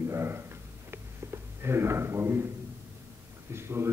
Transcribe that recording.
Ένα ακόμη της.